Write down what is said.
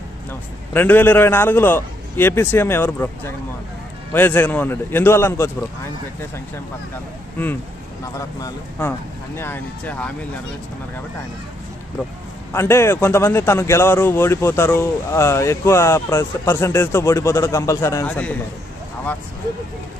నమస్తే. 2024లో AP CM ఎవరు bro? Jaganmohan Reddy. YS Jaganmohan Reddy. ఎందువల్ల అనుకోవచ్చు బ్రో? ఆయన పెట్టే సంక్షేమ పథకాలు, నవరత్నాలు అన్ని ఆయన ఇచ్చే హామీలు నెరవేర్చుకున్నారు కాబట్టి ఆయన. బ్రో అంటే కొంతమంది తను గెలవరు, ఓడిపోతారు, ఎక్కువ పర్సంటేజ్తో ఓడిపోతాడు కంపల్సరీ అని అంటున్నారు. అవాస్తవం.